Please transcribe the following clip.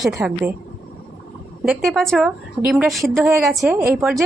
থাকবে। দেখতে পাচ্ছ ডিমটা সিদ্ধ হয়ে গেছে। এই পর্যায়ে।